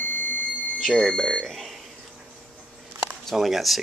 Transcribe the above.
Cherryberry. It's only got